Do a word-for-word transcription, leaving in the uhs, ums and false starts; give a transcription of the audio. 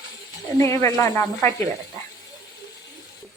ഇനി ഈ വെള്ളമെല്ലാം ഒന്ന് പറ്റി വരട്ടെ.